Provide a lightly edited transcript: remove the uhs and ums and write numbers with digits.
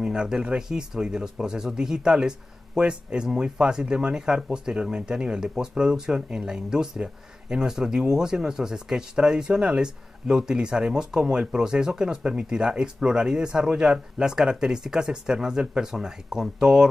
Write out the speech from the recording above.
Del registro y de los procesos digitales, pues es muy fácil de manejar posteriormente a nivel de postproducción en la industria. En nuestros dibujos y en nuestros sketches tradicionales lo utilizaremos como el proceso que nos permitirá explorar y desarrollar las características externas del personaje, contornos,